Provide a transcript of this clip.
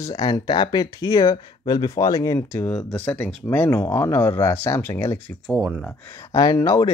And tap it here, we'll be falling into the settings menu on our Samsung Galaxy phone. And nowadays